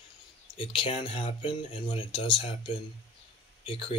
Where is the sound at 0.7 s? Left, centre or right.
Left.